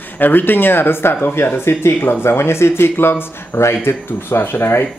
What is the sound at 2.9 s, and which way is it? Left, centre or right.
Speech, left.